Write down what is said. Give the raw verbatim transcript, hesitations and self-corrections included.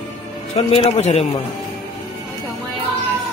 Son pengen apa jare emang? Udah mayones.